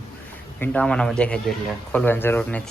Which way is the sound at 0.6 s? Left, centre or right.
Centre.